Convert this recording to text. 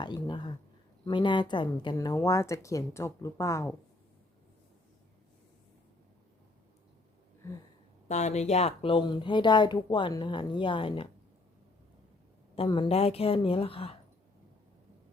อีกนะคะ ไม่แน่ใจเหมือนกันนะว่าจะเขียนจบหรือเปล่า ตาเนี่ยอยากลงให้ได้ทุกวันนะคะนิยายเนี่ย แต่มันได้แค่นี้ละค่ะ